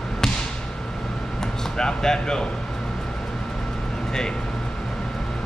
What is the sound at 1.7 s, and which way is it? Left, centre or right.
Speech, centre.